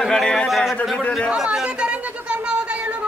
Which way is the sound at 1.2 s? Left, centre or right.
Centre.